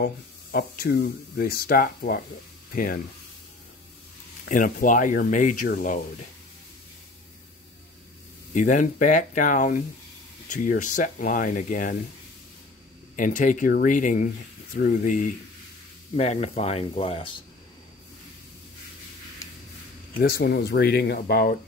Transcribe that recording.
Up to the stop pin and apply your major load. You then back down to your set line again and take your reading through the magnifying glass. This one was reading about